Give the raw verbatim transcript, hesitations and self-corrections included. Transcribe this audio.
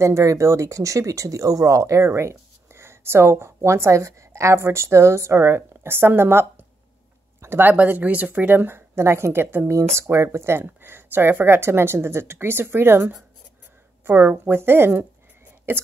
variability contribute to the overall error rate. So once I've averaged those or summed them up, divide by the degrees of freedom, then I can get the mean squared within. Sorry, I forgot to mention that the degrees of freedom for within, it's